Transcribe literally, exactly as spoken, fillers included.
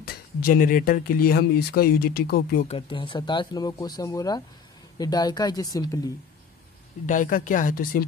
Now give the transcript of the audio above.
Generator के लिए हम इसका यूजेटी का उपयोग करते हैं। सत्ताईस नंबर क्वेश्चन बोल रहा है डाइका is simply, डाइका क्या है? तो सिंपली।